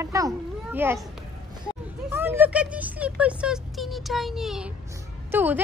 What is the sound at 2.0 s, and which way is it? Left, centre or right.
A woman's voice, centre.